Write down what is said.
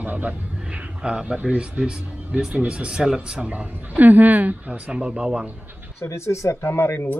But there is this thing is a salad sambal, sambal bawang. So this is a tamarind wood.